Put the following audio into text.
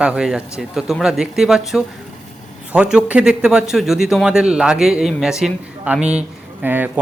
হয়ে যাচ্ছে। তো তোমরা দেখতেই পাচ্ছ, স্বচক্ষে দেখতে পাচ্ছ। যদি তোমাদের লাগে এই মেশিন, আমি।